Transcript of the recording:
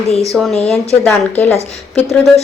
सोने यांचे दान केल्यास पितृदोष.